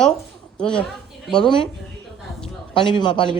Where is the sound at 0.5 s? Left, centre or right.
Centre.